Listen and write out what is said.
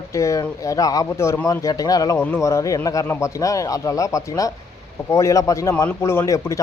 ஏதாவது ஆபத்து வருமானு கேட்டிங்கன்னா அதெல்லாம் ஒன்றும் வராது. என்ன காரணம் பார்த்தீங்கன்னா, அதெல்லாம் பார்த்தீங்கன்னா இப்போ கோழியெல்லாம் பார்த்தீங்கன்னா மண்புழு வந்து எப்படி.